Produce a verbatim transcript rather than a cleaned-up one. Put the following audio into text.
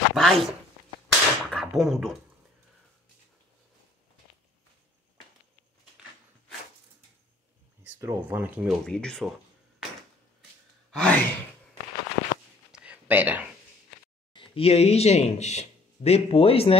Vai! Vagabundo! Estrovando aqui meu vídeo, só. Ai! Pera. E aí, gente, depois, né?